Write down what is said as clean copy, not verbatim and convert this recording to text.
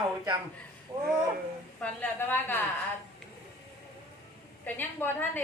จำโอ้ ฝันแล้วแต่ว่าก็ยังบ่ทันได้